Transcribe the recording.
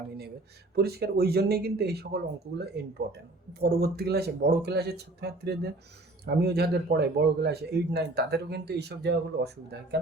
নেবে, পরিষ্কার? ওই জন্যেই কিন্তু এই সকল অঙ্কগুলো ইম্পর্ট্যান্ট। পরবর্তী ক্লাসে, বড় ক্লাসের ছাত্রছাত্রীদের, আমিও যাদের পড়াই বড় ক্লাসে 8 9, তাদেরও কিন্তু এইসব জায়গাগুলো অসুবিধা হয়। কেন?